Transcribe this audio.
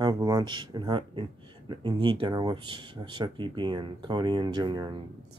Have lunch and eat dinner with Chef Pee and Cody and Junior and.